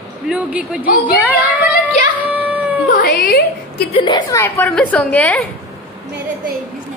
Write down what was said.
Blue की कुछ क्या भाई, कितने स्नाइपर मिस होंगे? मेरे तो एक भी।